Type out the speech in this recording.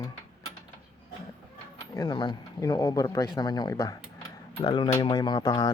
Yun naman, ino-overprice naman yung iba. Lalo na yung may mga pangalan.